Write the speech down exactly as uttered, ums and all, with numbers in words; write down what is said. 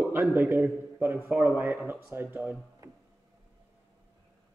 I'm bigger, but I'm far away and upside down.